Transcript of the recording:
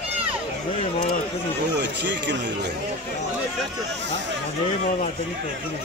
Nema ova crni. Ovo je Čikino izgleda. A nema ova da niko.